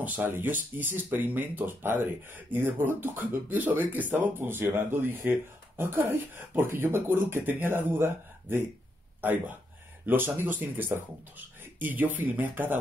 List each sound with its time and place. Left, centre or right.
0.0 s speech: right